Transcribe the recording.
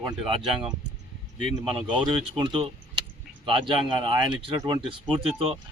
రాజ్యాంగం దీన్ని మనం గౌరవించుకుంటూ రాజ్యాంగాన్ని ఆయన ఇచ్చినటువంటి స్ఫూర్తితో.